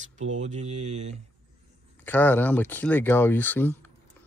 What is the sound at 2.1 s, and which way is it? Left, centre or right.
Speech, centre.